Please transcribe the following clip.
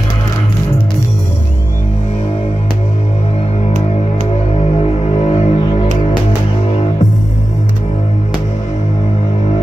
(no speech)